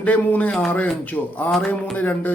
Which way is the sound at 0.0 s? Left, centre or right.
Left.